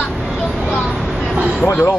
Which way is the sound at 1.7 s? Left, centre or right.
Left.